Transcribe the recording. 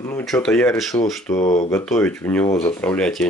Ну, что-то я решил, что готовить в него, заправлять я